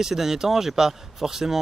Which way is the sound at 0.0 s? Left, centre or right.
Centre.